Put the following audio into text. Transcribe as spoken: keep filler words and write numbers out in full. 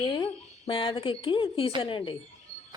మీదకెక్కి తీసానండి.